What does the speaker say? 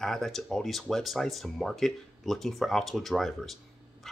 Add that to all these websites to market looking for auto drivers.